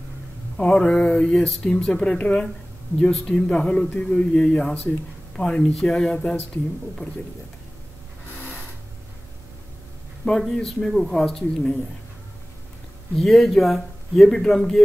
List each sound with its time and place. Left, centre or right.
0.6 s speech: centre
10.5 s speech: centre
13.1 s speech: centre